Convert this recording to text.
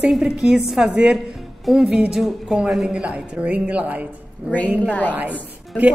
Sempre quis fazer um vídeo com a ring light. Ring light. Ring light. Porque